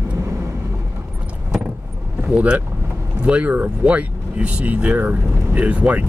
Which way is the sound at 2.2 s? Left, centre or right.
Centre.